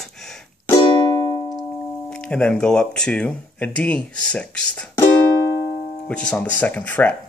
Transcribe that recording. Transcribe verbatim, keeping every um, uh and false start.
And then go up to a D sixth, which is on the second fret.